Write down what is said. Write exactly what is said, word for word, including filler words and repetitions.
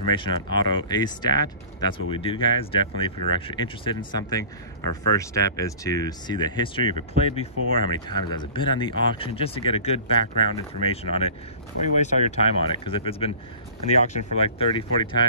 Information on AutoAstat. That's what we do, guys. Definitely, if you're actually interested in something, our first step is to see the history, if it played before, how many times has it been on the auction, just to get a good background information on it before you waste all your time on it. Because if it's been in the auction for like thirty, forty times,